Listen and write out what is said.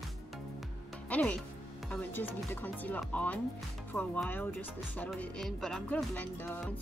Anyway, I would just leave the concealer on for a while just to settle it in, but I'm gonna blend the